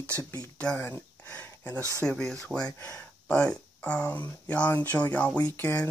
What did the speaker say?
To be done in a serious way. But y'all enjoy y'all weekend.